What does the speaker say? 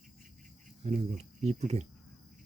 하는 거 이쁘게.